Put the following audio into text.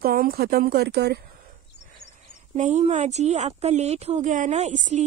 काम खत्म कर कर। नहीं माँ जी, आपका लेट हो गया ना इसलिए।